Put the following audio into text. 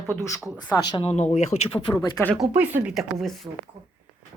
Подушку Сашину нову, я хочу попробувати. Каже, купи собі таку високу.